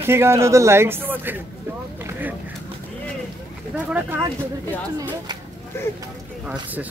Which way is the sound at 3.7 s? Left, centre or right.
Centre.